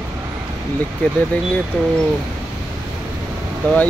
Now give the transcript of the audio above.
लिख के दे देंगे। तो दवाई।